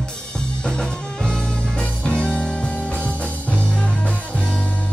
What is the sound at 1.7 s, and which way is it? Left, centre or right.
Music, centre.